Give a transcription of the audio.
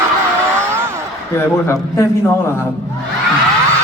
มีอะไรพูดครับ แค่พี่น้องเหรอครับ